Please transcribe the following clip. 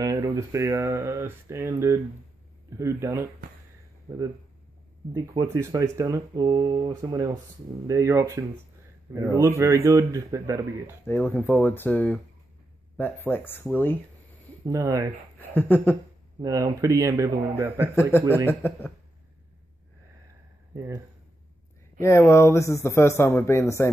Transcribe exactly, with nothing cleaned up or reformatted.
It'll just be a standard who done it, whether Dick What's-His-Face done it or someone else. They're your options. I mean, it'll look very good, but that'll be it. Are you looking forward to Batfleck's Willie? No. No, I'm pretty ambivalent about Batfleck's Willie. Yeah. Yeah, well, this is the first time we've been in the same